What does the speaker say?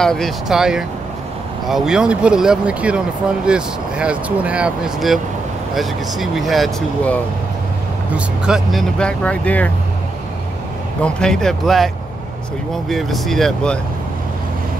5-inch tire. We only put a leveling kit on the front of this. It has a 2.5-inch lip. As you can see, we had to do some cutting in the back right there. Gonna paint that black so you won't be able to see that, but